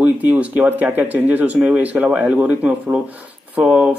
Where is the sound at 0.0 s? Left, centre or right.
Centre.